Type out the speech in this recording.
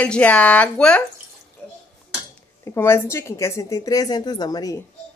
De água. Tem que pôr mais um tiquinho, que assim tem 300 não, Maria.